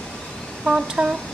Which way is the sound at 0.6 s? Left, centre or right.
Centre.